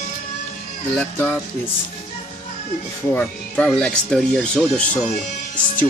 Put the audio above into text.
The laptop is for probably like 30 years old or so, still.